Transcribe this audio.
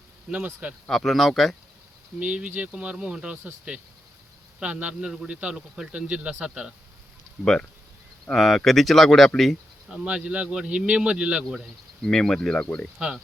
नमस्कार. आपलं नाव काय? मी विजयकुमार मोहनराव सस्ते, राहणार निरगुडी, तालुका फलटण, जिल्हा सातारा. बरं, कधीची लागवड आहे आपली? माझी लागवड ही मे मधली लागवड आहे. मेमधली लागवड आहे. हां.